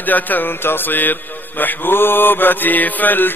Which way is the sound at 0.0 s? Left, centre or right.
Left.